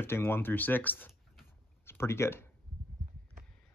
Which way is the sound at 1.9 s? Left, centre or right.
Left.